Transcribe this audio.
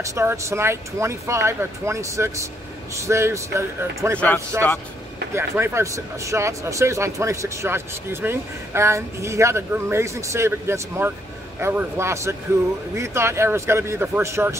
Starts tonight, 25 of 26 saves, 25 shots stopped. Yeah, 25 shots, saves on 26 shots, excuse me. And he had an amazing save against Mark Edward Vlasic, who we thought ever was going to be the first Sharks